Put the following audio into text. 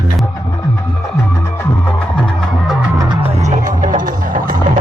By J. Bondojosa.